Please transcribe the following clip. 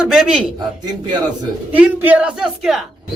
Baby. হ্যাঁ, তিন pair আছে। তিন পেয়ার আছে আজকে।